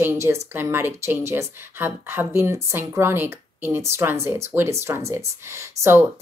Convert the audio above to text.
Changes, climatic changes have been synchronic in its transits, with its transits. So